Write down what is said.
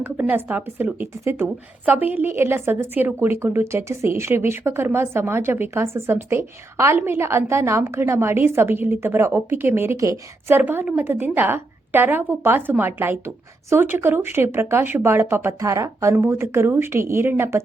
ಸಂಘವನ್ನ ಸ್ಥಾಪಿಸಲು ಇಚ್ಛಿಸಿದ್ದು, ಸಭೆಯಲ್ಲಿ ಎಲ್ಲ ಸದಸ್ಯರು ಕೂಡಿಕೊಂಡು ಚರ್ಚಿಸಿ ಶ್ರೀ ವಿಶ್ವಕರ್ಮ ಸಮಾಜ ವಿಕಾಸ ಸಂಸ್ಥೆ ಆಲಮೇಲ ಅಂತ ನಾಮಕರಣ ಮಾಡಿ ಸಭೆಯಲ್ಲಿದ್ದವರ ಒಪ್ಪಿಗೆ ಮೇರೆಗೆ ಸರ್ವಾನುಮತದಿಂದ ಠರಾವು ಪಾಸು ಮಾಡಲಾಯಿತು. ಸೂಚಕರು ಶ್ರೀ ಪ್ರಕಾಶ್ ಬಾಳಪ್ಪ ಪತ್ತಾರ, ಅನುಮೋದಕರು ಶ್ರೀ ಈರಣ್ಣ.